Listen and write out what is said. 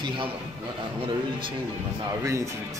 See how much I want to really change it, man. Now I really need to.